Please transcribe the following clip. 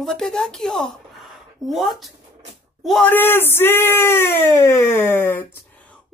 Vai pegar aqui, ó. What? What is it?